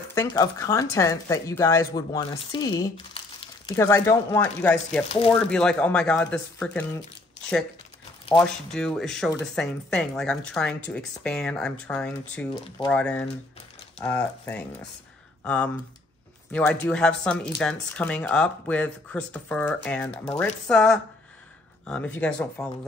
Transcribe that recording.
Think of content that you guys would want to see, because I don't want you guys to get bored or be like, oh my God, this freaking chick, all she do is show the same thing. Like, I'm trying to expand. I'm trying to broaden things. You know, I do have some events coming up with Christopher and Maritza. If you guys don't follow